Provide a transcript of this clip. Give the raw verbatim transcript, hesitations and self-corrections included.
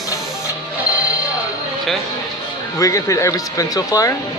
Okay. We can paid every spin so far.